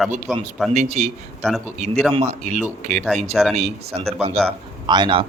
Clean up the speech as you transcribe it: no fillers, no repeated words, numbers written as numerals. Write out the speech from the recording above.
ప్రభుత్వం స్పందించి తనకు ఇందిరమ్మ ఇల్లు కేటాయించాలని సందర్భంగా ఆయన.